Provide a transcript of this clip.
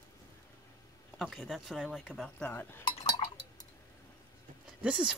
Okay, that's what I like about that. This is